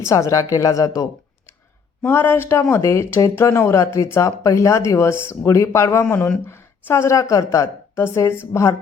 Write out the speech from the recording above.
साजरा केला जातो. महाराष्ट्रामध्ये चैत्र नवरात्रीचा पहिला दिवस गुढीपाडवा म्हणून साजरा करतात. तसेच.